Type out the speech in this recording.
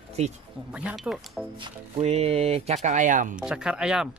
Si. Oh, banyak tu. Kuih cakar ayam. Cakar ayam.